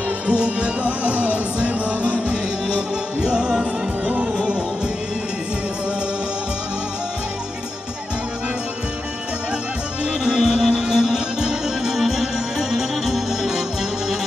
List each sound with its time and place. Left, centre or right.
0.3 s music: right
10.2 s music: centre